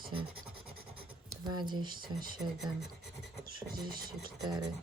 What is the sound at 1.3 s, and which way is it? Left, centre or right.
Speech, centre.